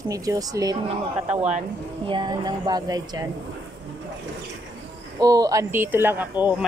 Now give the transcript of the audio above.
Medyo slim ng katawan. Yan ang bagay dyan. O, andito lang ako.